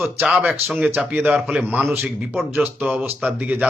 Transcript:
চাপ একসঙ্গে চাপিয়ে দেওয়ার ফলে মানসিক বিপর্যস্ত অবস্থার দিকে।